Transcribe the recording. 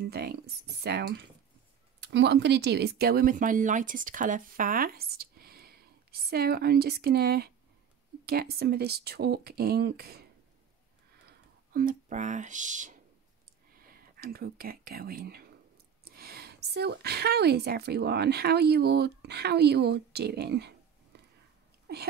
And things. So what I'm going to do is go in with my lightest colour first. So I'm just going to get some of this chalk ink on the brush and we'll get going. So how is everyone? How are you all doing? I